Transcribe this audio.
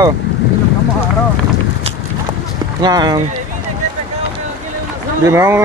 Nah. Dime.